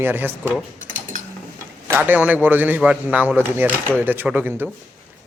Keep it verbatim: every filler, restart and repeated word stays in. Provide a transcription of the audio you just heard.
হেসকরো। কাটে অনেক বড় জিনিস, বাট নাম হলো জুনিয়র হেসকরো। এটা ছোট কিন্তু।